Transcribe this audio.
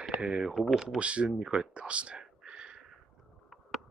ほぼほぼ自然に帰ってますね。